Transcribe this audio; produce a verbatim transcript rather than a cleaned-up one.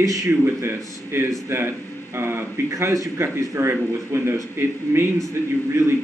Issue with this is that uh, because you've got these variable width windows, it means that you really